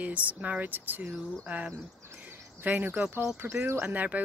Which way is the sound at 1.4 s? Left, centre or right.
Right.